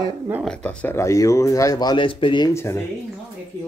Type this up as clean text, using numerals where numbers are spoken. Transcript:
Não, tá certo. Aí eu já vale a experiência, né? Sim, não, é que eu.